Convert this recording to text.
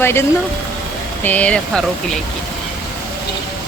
വരുന്നു നേരെ ഫറൂഖിലേക്ക്.